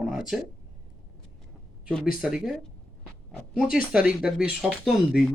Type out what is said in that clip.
আছে 24 তারিখে। আর 25 তারিখ, that be সপ্তম দিন।